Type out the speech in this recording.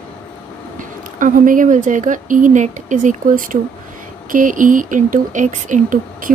अब हमें क्या मिल जाएगा, E net is equals to Ke into X into Q।